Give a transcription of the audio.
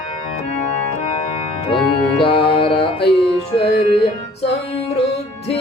ಬಂಗಾರ ಐಶ್ವರ್ಯ ಸಮೃದ್ಧಿ.